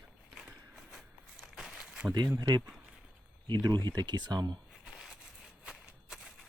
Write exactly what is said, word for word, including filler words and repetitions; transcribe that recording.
Один гриб і другий такий само.